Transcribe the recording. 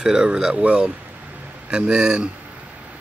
Fit over that weld, and then